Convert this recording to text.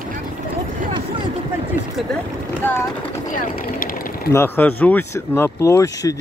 Вот хорошо это пальтишко, да? Да. Нахожусь на площади.